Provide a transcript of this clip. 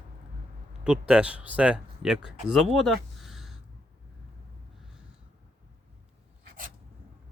Тут теж все як з завода.